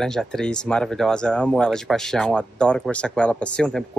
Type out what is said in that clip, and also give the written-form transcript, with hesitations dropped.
Grande atriz, maravilhosa, amo ela de paixão, adoro conversar com ela, passei um tempo.